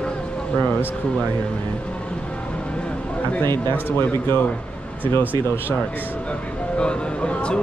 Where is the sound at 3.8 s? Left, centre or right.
Left.